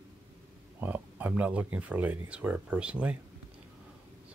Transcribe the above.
Well, I'm not looking for ladies' wear personally.